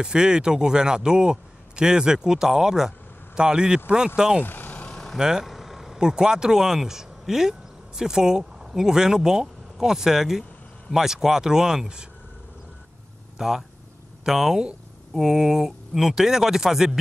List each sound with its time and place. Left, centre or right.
0.0 s speech: centre
4.4 s vehicle: left
4.8 s vehicle: centre
5.1 s vehicle: centre
5.9 s speech: centre
13.4 s speech: centre